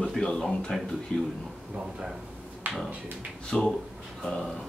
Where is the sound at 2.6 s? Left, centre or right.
Right.